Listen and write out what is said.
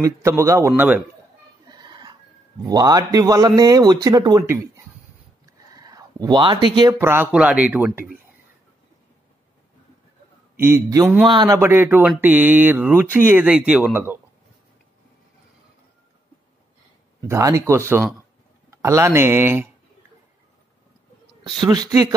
నిమిత్తముగా ఉన్నవి అవి, వాటి వల్లనే వచ్చినటువంటివి, వాటికే ప్రాకులాడేటువంటివి. ఈ జిహ్వ అనబడేటువంటి రుచి ఏదైతే ఉన్నదో దానికోసం, అలానే సృష్టి.